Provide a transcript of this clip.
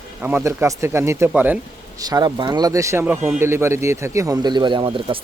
আমাদের কাছ থেকে নিতে পারেন। সারা বাংলাদেশে আমরা হোম ডেলিভারি দিয়ে থাকি। হোম ডেলিভারি আমাদের কাছ।